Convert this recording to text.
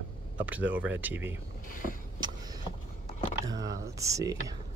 up to the overhead TV. Let's see.